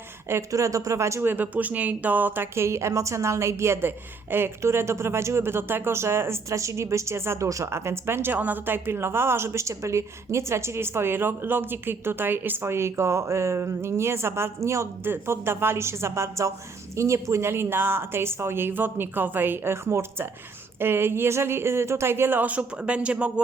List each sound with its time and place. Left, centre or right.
0.5 s speech: right
1.2 s a woman's voice: right
7.7 s a woman's voice: right
15.0 s a woman's voice: right
22.4 s speech: right